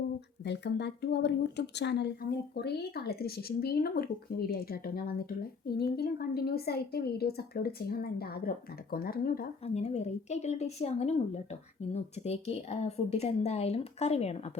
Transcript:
Welcome back to our YouTube channel. അങ്ങനെ കുറേ കാലത്തിന് ശേഷം വീണ്ടും ഒരു കുക്കിംഗ് വീഡിയോ ആയിട്ടാട്ടോ ഞാൻ വന്നിട്ടുള്ളത്. ഇനിയെങ്കിലും കണ്ടിന്യൂസ് ആയിട്ട് വീഡിയോസ് അപ്ലോഡ് ചെയ്യണമെന്ന് എന്റെ ആഗ്രഹം. നടക്കുമെന്ന് അറിഞ്ഞൂടാ. അങ്ങനെ വെറൈറ്റി ആയിട്ടുള്ള ഡിഷ് അങ്ങനെയൊന്നുമില്ല കേട്ടോ. ഇന്ന് ഉച്ചത്തേക്ക് ഫുഡിൽ എന്തായാലും കറി വേണം. അപ്പോൾ